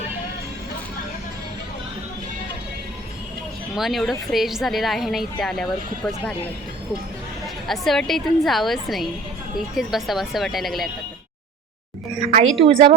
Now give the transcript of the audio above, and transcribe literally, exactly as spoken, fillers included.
मन एवढं फ्रेश झालेलं आहे ना इथे आल्यावर, खूपच भारी वाटतं. खूप असं वाटतं इथून जावंच नाही, इथेच बसावं असं वाटायला लागलं आता तर. आई तुळजा.